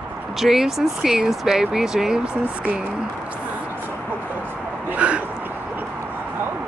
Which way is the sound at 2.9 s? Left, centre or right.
Centre.